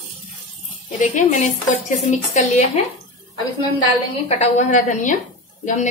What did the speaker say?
ये देखिए मैंने इसको अच्छे से मिक्स कर लिया है। अब इसमें हम डाल देंगे कटा हुआ हरा धनिया जो हमने।